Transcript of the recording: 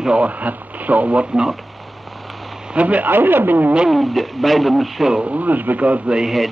Or huts or whatnot, have either been made by themselves because they had